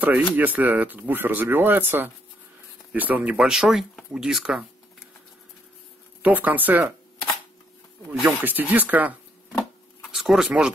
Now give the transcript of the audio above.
И если этот буфер забивается, если он небольшой у диска, то в конце емкости диска скорость может